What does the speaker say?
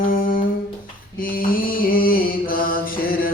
ఈ ఏకాక్షరము.